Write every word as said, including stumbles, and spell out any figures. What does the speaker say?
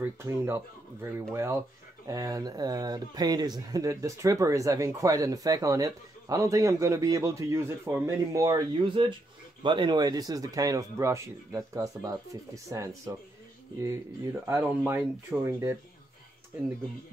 Cleaned up very well, and uh, the paint is the, the stripper is having quite an effect on it. I don't think I'm gonna be able to use it for many more usage, but anyway, this is the kind of brush that costs about fifty cents, so you, you I don't mind throwing that in the